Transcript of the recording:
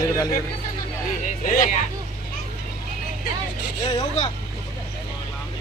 अलीकडे, अलीकडे.